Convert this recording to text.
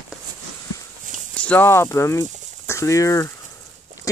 Stop, let me clear.